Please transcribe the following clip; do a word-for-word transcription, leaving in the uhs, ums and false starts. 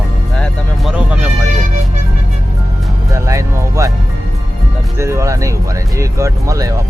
તમે મરો કે અમે મરીએ. બધા લાઈનમાં ઊભા છે, લક્ઝરી વાળા નહીં ઊભા રહે. જેવી કટ મળે એવા.